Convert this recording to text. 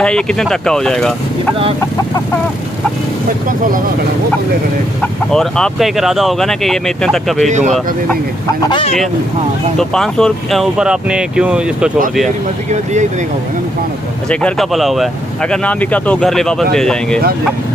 है ये कितने तक का हो जाएगा? 5500 लगा खड़ा, वो बंदे खड़े। और आपका एक इरादा होगा ना कि ये मैं इतने तक का भेज दूंगा। दे देंगे। हाँ, तो 500 ऊपर आपने क्यों इसको छोड़ दिया? मर्जी की दिया, इतने का होगा ना, नुकसान होता है। अच्छा, घर का पला हुआ है, अगर ना बिका तो घर ले वापस ले जाएंगे।